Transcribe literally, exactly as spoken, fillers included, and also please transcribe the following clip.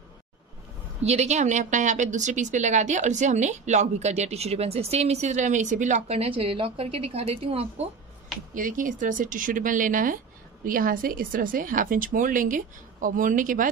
ये देखिए हमने अपना यहाँ पे दूसरे पीस पे लगा दिया और इसे हमने लॉक भी कर दिया टिश्यू रिबन से। सेम इसी तरह हमें इसे भी लॉक करना है। चलिए लॉक करके दिखा देती हूँ आपको। ये देखिए इस तरह से टिश्यू रिबन लेना है, यहाँ से इस तरह से हाफ इंच मोड़ लेंगे और मोड़ने के बाद।